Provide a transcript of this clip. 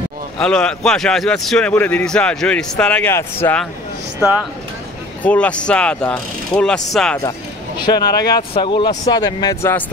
Allora, qua c'è la situazione pure di disagio, vedi, sta ragazza sta collassata, collassata. C'è una ragazza collassata in mezzo alla strada.